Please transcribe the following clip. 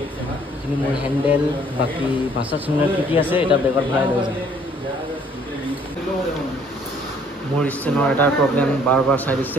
এইখিনি মোৰ হেণ্ডেল, বাকী মাছাজ চেণ্ডেল কি কি আছে, এটা বেগত ভৰাই লৈ যাম। মোৰ ষ্টেণ্ডৰ এটা প্ৰব্লেম, বাৰ বাৰ চাই দিছে।